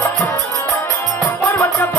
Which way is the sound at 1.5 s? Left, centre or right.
Left.